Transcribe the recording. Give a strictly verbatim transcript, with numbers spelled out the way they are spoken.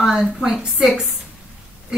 On point six,